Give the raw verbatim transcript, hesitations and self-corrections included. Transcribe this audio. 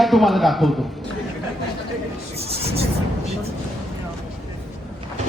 तुम्हाला दाखवतो.